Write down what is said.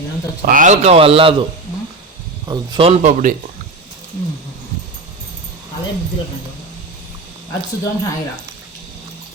ಹಾಲ್ಕವಲ್ಲ ಅದು, ಅದು ಸೋನ್ ಪಪಡಿ. ಅದೇ ಬಿದ್ದಿಲ್ಲ ಕಣೋ. ಅದು ಸುಧಾಂಶ ಆಗಿಲ್ಲ.